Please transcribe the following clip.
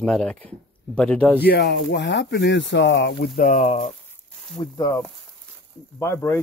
But it does. Yeah, what happened is with the vibration.